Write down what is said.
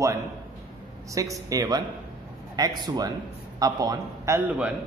1 6a1 x1 upon L1।